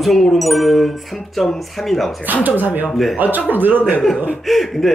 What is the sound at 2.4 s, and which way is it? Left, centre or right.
Speech, right.